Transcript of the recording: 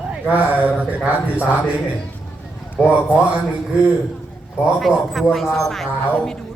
ก็รัชกาลที่ 3 เองเนี่ย บอกขออันหนึ่งคือ ขอครอบครัวลาวขาว